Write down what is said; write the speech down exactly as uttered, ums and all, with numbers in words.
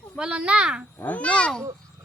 বলো না। নো।